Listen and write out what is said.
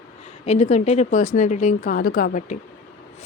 ఎందుకంటే ఇది personal reading కాదు కాబట్టి.